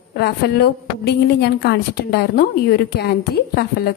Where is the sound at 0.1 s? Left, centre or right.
Left.